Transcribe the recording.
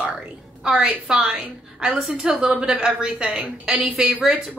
Sorry. Alright, fine. I listened to a little bit of everything. Any favorites?